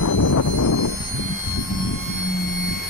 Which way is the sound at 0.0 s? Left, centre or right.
Left.